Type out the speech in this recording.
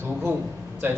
图库在。